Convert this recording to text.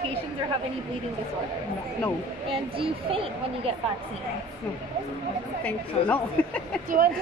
Or have any bleeding disorders? No. And do you faint when you get vaccines? No. I think so. No. Do you want to